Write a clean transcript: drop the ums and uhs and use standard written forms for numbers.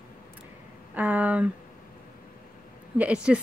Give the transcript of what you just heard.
Yeah, it's just